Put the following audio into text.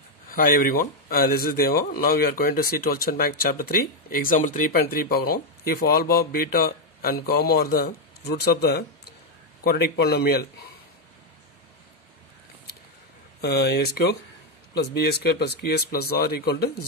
Hi everyone, this is Deva. Now we are going to see 12th Math chapter 3, example 3.3 பார்க்குறோம். If alpha, beta and gamma are the roots of the quadratic polynomial a square plus b square plus qs plus r equal to